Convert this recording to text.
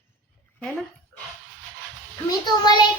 है ना? मी तुम्हाला एक.